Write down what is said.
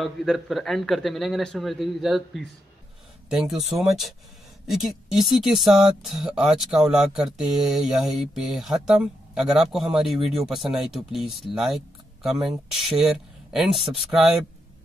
इधर पर एंड करते, मिलेंगे नेक्स्ट में, इजाज़त, peace. Thank you so much. इसी के साथ आज का व्लॉग करते हैं यहीं पे ख़त्म। अगर आपको हमारी वीडियो पसंद आई तो please like, comment, share and subscribe.